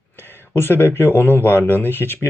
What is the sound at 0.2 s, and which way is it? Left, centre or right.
Speech, left.